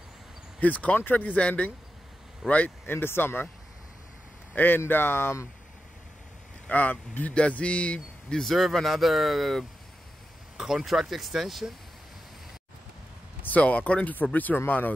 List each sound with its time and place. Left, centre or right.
0.6 s speech: left
2.9 s speech: left
4.6 s speech: left
6.7 s speech: left
8.3 s speech: centre
10.6 s speech: centre
13.5 s speech: left